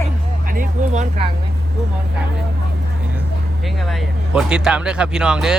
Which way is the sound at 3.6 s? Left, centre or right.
Centre.